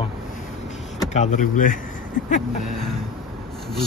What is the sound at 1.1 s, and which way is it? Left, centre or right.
Speech, left.